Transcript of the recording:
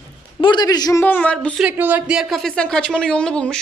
Burada bir jumbom var. Bu sürekli olarak diğer kafesten kaçmanın yolunu bulmuş.